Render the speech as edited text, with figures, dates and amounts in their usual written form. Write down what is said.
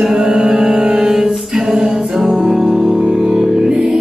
Dust has only.